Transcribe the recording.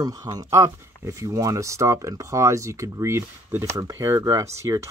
Hung up. If you want to stop and pause, you could read the different paragraphs here.